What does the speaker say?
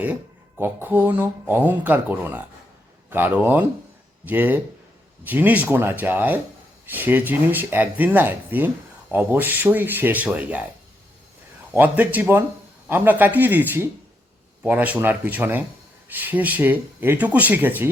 কখনো অহংকার করো না, কারণ যে জিনিস গোনা যায় সে জিনিস একদিন না একদিন অবশ্যই শেষ হয়ে যায়। অর্ধেক জীবন আমরা কাটিয়ে দিয়েছি পড়াশোনার পিছনে, শেষে এইটুকু শিখেছি।